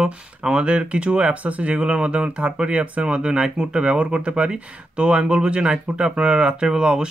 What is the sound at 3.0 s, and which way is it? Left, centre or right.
Speech, right.